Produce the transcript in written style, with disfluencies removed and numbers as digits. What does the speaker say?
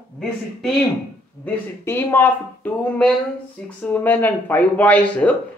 This team of 2 men, 6 women and 5 boys.